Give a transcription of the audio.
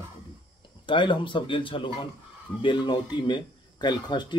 काल्हि हमसब गेल छलहुँ हन बेलनौतीमे, काल्हि षष्ठी।